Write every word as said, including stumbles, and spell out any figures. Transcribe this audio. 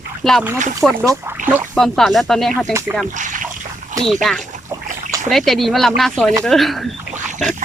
ลำเนาะทุกคนดกดกตอนสอนแล้วตอนนี้เขาจังสีดำ นี่จ้ะ ผู้ได้ใจดีมาลำหน้าซอยเนี่ยเด้อ